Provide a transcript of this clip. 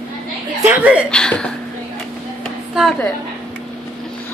Stop it! Stop it.